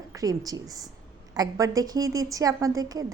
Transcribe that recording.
Cream cheese. একবার দেখিয়ে দিচ্ছি আপনাদেরকে।